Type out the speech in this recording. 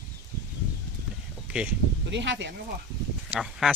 นี่โอเค ตัวนี้500,000ก็พอ เอา5